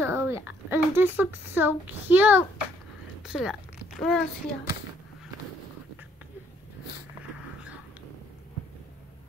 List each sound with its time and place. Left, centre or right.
0.0 s a child's voice: centre